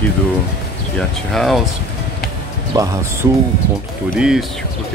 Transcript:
Do Yacht House, Barra Sul, ponto turístico.